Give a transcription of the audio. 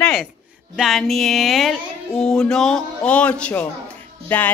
3. Daniel 1:8.